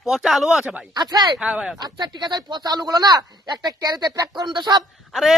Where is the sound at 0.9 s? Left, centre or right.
Right.